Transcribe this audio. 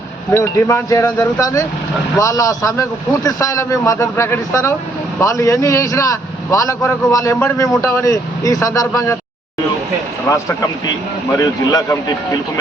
మేము డిమాండ్ చేయడం జరుగుతుంది. వాళ్ళ సమ్మెకు పూర్తి స్థాయిలో మేము మద్దతు ప్రకటిస్తున్నాం. వాళ్ళు ఎన్ని చేసినా వాళ్ళ కొరకు వాళ్ళ ఎంబడి మేము ఉంటామని ఈ సందర్భంగా రాష్ట్ర కమిటీ మరియు జిల్లా కమిటీ పిలుపు.